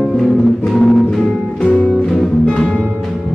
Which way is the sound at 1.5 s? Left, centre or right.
Left.